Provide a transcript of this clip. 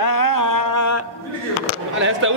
Heesta.